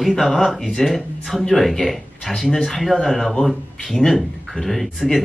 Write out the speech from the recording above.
여기다가 이제 선조에게 자신을 살려달라고 비는 글을 쓰게.